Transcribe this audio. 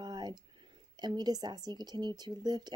God. And we just ask you continue to lift